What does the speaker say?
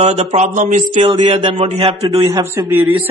The problem is still there, then what you have to do, you have to simply reset.